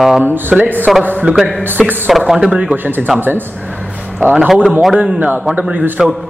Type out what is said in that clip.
So let's sort of look at six sort of contemporary questions in some sense, and how the modern contemporary Rusthout